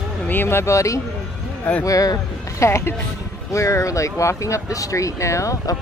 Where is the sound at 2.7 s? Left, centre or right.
Left.